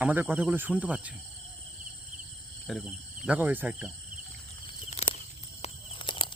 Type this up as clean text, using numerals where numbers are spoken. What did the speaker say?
আমাদের কথাগুলো শুনতে পাচ্ছে এরকম। দেখো এই সাইডটা।